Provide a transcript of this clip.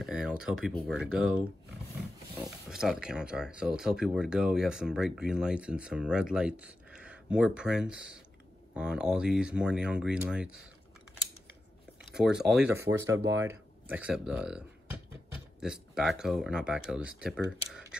And it'll tell people where to go. Oh, stop the camera, I'm sorry. So it'll tell people where to go. We have some bright green lights and some red lights. More prints on all these, more neon green lights. All these are 4 stud wide, except this backhoe, or not backhoe, this tipper.